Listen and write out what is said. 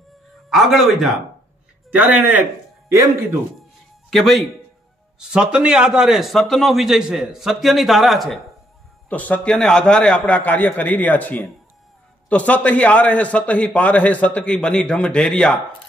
આગળ વધ્યા ત્યારે એણે એમ કીધું કે ભાઈ, સતની આધારે સતનો વિજય છે, સત્યની ધારા છે, તો સત્યને આધારે આપણે આ કાર્ય કરી રહ્યા છીએ. તો સત હી આ રહે, સત હી પાર હે, સત કી બની ઢમ ઢેરિયા.